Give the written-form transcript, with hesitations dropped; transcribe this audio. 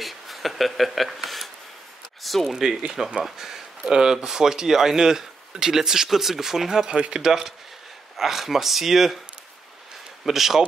So, nee, ich nochmal. Bevor ich die letzte Spritze gefunden habe, habe ich gedacht, ach, mach's hier mit der Schraube.